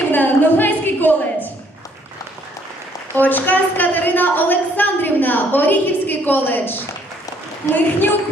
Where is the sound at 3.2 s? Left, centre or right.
Left.